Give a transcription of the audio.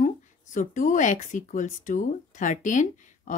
So 2x equals to 13।